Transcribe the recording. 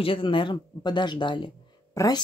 Где-то, наверное, подождали.